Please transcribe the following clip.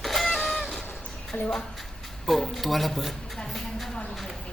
อะไรวะ โอ้ ตัวระเบิด